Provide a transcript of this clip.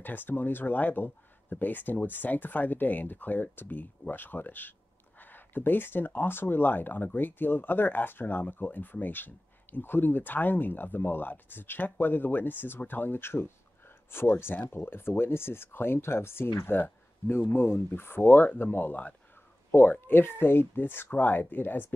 Testimonies reliable, the Beis Din would sanctify the day and declare it to be Rosh Chodesh. The Beis Din also relied on a great deal of other astronomical information, including the timing of the Molad, to check whether the witnesses were telling the truth. For example, if the witnesses claimed to have seen the new moon before the Molad, or if they described it as